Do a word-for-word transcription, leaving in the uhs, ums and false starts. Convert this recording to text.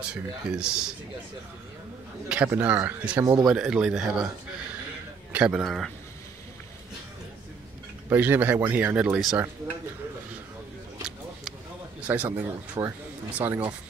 To his carbonara. He's come all the way to Italy to have a carbonara. But he's never had one here in Italy, so say something, Troy. I'm signing off.